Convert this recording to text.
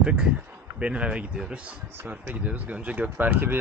Benim eve gidiyoruz. Sörfe gidiyoruz. Önce Gökberk'i bir